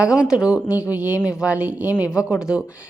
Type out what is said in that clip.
భగవంతుడు నీకు ఏమి ఇవ్వాలి, ఏమి ఇవ్వకూడదు.